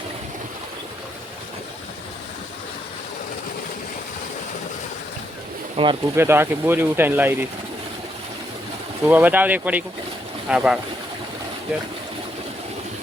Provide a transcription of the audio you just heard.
અમારે ભૂપે તો આખી બોરી ઉઠાઈને લાવી રહી. ભૂપા, બતાવ એક પડીકું. હા, ભાગ.